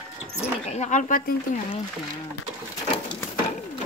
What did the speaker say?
Gini, kayak kalpatin tingnan eh. Yan.